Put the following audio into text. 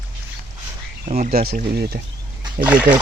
এর মধ্যে আছে এই যে এটা, এই যে এটা।